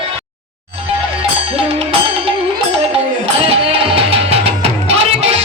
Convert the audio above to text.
Ram Ram Hare Hare. Hare.